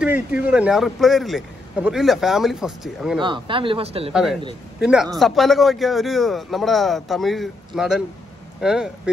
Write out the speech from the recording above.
Wait ചെയ്തൂടെ, ഞാൻ reply തരില്ലേ? അപ്പൊ ഇല്ല, ഫാമിലി ഫസ്റ്റ് അങ്ങനെ. ഫാമിലി ഫസ്റ്റ് അല്ലേ? അതെ. പിന്നെ സപ്പാനൊക്കെ നോക്കിയ ഒരു നമ്മുടെ തമിഴ് നടൻ.